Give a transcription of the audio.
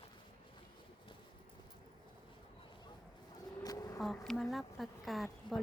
ออกมารับประกาศบ